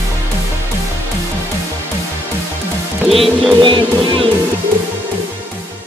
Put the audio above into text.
That's your last round.